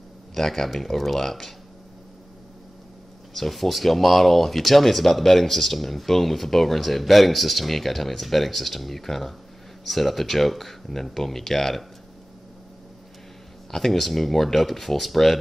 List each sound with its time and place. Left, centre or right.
0.3 s speech: centre
3.3 s speech: centre
13.7 s speech: centre